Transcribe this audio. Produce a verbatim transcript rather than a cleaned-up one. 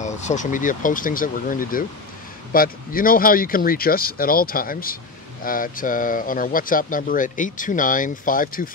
Social media postings that we're going to do. But you know how you can reach us at all times at uh, on our WhatsApp number at eight two nine, five two five.